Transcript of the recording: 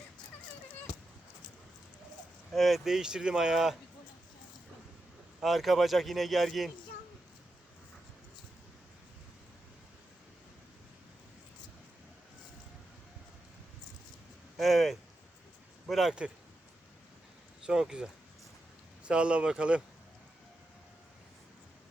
Evet, değiştirdim ayağı. Arka bacak yine gergin. Evet. Bıraktık. Çok güzel. Salla bakalım.